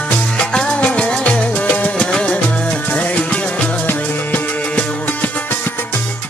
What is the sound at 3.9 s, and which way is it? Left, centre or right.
Music, left.